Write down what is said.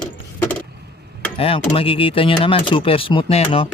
Ayan, kung makikita nyo naman, super smooth na yan, no?